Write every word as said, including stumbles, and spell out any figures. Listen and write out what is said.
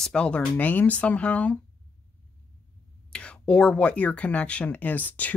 Spell their name somehow, or what your connection is to.